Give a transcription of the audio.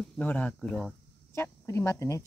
ノラクロちゃん、クリ待ってね。